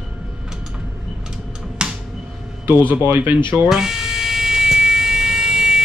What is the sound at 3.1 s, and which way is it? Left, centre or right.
Speech, right.